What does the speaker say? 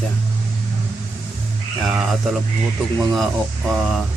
Ato lang putong mga.